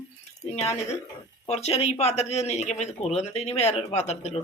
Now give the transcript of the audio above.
ഞാനിത് കുറച്ച് നേരം ഈ പാത്രത്തിൽ തന്നെ ഇരിക്കുമ്പോൾ ഇത് കുറുകും. എന്നിട്ട് ഇനി വേറൊരു പാത്രത്തിലോട്ട്.